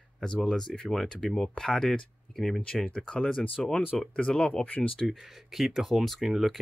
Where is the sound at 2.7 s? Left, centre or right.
Left.